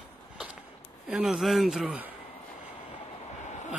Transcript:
Ένα δέντρο.